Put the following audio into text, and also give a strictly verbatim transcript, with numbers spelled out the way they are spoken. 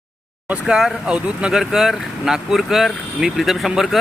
नमस्कार अवधूत नगरकर, नागपूरकर, मी प्रीतम शंभरकर.